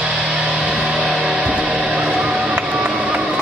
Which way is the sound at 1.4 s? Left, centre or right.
Right.